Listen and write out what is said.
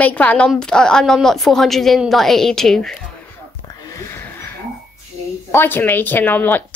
Make that, and I'm like 482. I can make it, and I'm like